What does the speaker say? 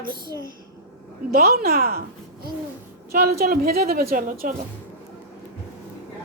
দাও না, চলো চলো, ভেজে দেবে, চলো চলো।